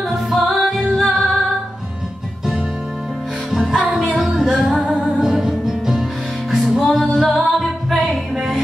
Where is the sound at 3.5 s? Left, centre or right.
Centre.